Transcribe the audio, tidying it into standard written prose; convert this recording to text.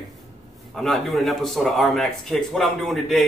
I'm not doing an episode of RMax Kicks. What I'm doing today